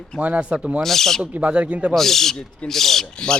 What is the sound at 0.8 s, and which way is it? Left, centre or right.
Speech, centre.